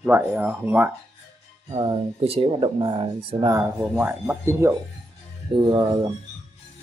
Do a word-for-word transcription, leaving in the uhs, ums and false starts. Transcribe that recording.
Loại hồng ngoại. À, cơ chế hoạt động là sẽ là hồng ngoại bắt tín hiệu từ.